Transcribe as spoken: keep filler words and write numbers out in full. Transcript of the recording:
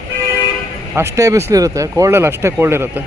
ಅಷ್ಟೇ ಬಿಸಿಲಿರುತ್ತೆ, ಕೋಲ್ಡಲ್ಲಿ ಅಷ್ಟೇ ಕೋಲ್ಡ್ ಇರುತ್ತೆ.